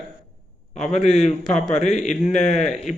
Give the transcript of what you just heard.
அவர் பார்ப்பார் என்ன.